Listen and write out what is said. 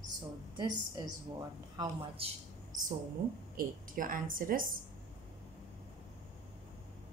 So this is how much Somu ate. Your answer is